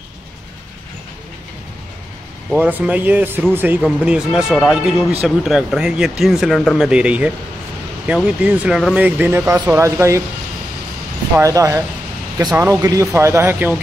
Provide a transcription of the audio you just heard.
और इसमें ये शुरू से ही कंपनी इसमें स्वराज के जो भी सभी ट्रैक्टर हैं ये 3 सिलेंडर में दे रही है, क्योंकि 3 सिलेंडर में एक देने का स्वराज का एक फ़ायदा है, किसानों के लिए फ़ायदा है, क्योंकि।